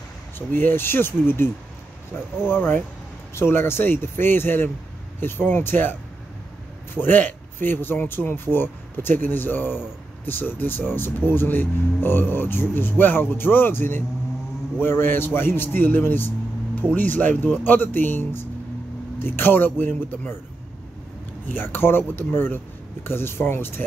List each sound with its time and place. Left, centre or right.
0.5 s speech: left
21.5 s speech: left